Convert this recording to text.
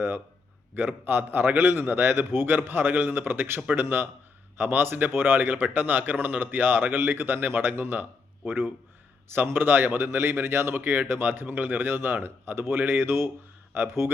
അറകളിൽ നിന്ന്, അതായത് ഭൂഗർഭ അറകളിൽ നിന്ന് പ്രത്യക്ഷപ്പെടുന്ന ഹമാസിന്റെ പോരാളികൾ പെട്ടെന്ന് ആക്രമണം നടത്തി ആ അറകളിലേക്ക് തന്നെ മടങ്ങുന്ന ഒരു സമ്പ്രദായം അത് ഇന്നലെയും മിനിഞ്ഞാന്നുമൊക്കെയായിട്ട് മാധ്യമങ്ങൾ നിറഞ്ഞതാണ്. അതുപോലെ ഏതോ